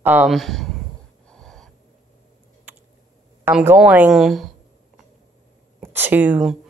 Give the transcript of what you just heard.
I'm going to